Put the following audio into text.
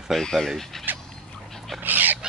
Foi, falei.